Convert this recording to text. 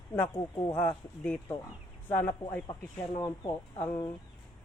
Nakukuha dito. Sana po ay pakishare naman po ang